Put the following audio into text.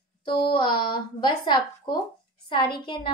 तो बस आपको साड़ी के नाम।